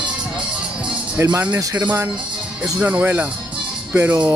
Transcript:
El man es Germán es una novela, pero